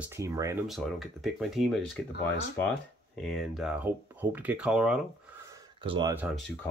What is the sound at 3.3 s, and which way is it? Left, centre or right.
Speech, centre.